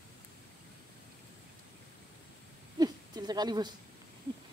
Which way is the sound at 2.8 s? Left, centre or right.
Centre.